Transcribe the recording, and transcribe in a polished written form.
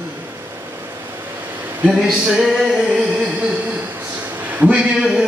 And he says, will you